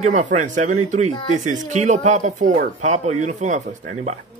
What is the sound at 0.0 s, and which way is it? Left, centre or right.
Speech, right.